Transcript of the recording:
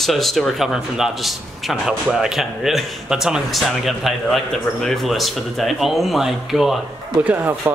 So still recovering from that, just trying to help where I can, really. By the time I think Sam are getting paid, they're like the removalists for the day. Oh my God. Look at how far